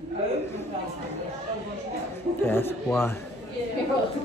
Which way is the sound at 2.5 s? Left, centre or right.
Centre.